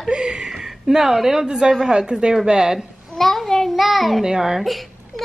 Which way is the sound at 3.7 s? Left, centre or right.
Centre.